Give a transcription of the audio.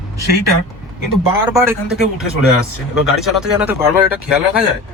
সেইটার কিন্তু বারবার এখান থেকে উঠে চলে আসছে। এবার গাড়ি চালাতে চালাতে বারবার এটা খেয়াল রাখা যায়।